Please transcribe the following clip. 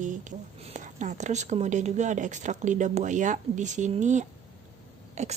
Nah, terus kemudian juga ada ekstrak lidah buaya. Di sini.